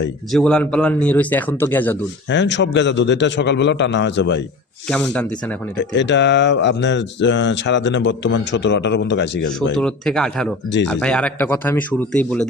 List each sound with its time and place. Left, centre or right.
0.3 s speech: centre
2.3 s speech: left
4.9 s speech: centre
5.9 s speech: left
9.7 s speech: centre